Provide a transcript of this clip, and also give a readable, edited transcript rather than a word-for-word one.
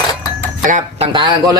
นะครับ ตั้งท่ากันก่อนเลย